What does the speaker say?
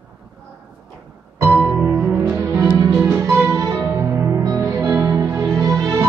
(no speech)